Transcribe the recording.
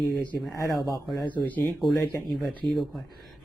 တွေရှိမယ်အဲ့ဒါကိုဘာခေါ်လဲဆိုရင် collagen inventory လို့ခေါ်တယ်။